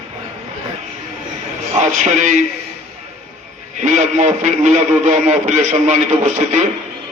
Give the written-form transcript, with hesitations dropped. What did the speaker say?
আজকের এই মিলাদ ও দোয়া মাহফিলের সম্মানিত উপস্থিতি।